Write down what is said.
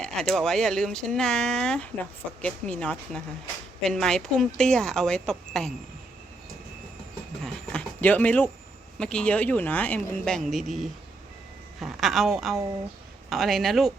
อาจจะบอกว่าอย่าลืมฉันนะดอก forget me not นะคะ เป็นไม้พุ่มเตี้ยเอาไว้ตกแต่ง ค่ะอ่ะเยอะไหมลูก เมื่อกี้เยอะอยู่นะ เอ็มแบ่งดีๆ ค่ะอ่ะเอาอะไรนะลูก